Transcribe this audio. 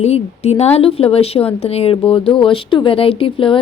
ದಿನಾಲು flower show ಅಂತಲೇ ಹೇಳ್ಬೋದು. ಅಷ್ಟು ವೆರೈಟಿ ಫ್ಲವರ್.